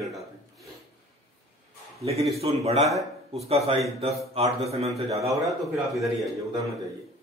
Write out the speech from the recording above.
हटाते हैं। लेकिन स्टोन बड़ा है, उसका साइज 8-10 mm से ज्यादा हो रहा है, तो फिर आप इधर ही आइए, उधर मत जाइए।